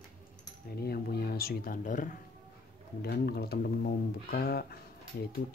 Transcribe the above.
Nah, ini yang punya Sweet Thunder. Kemudian kalau teman-teman mau membuka, yaitu.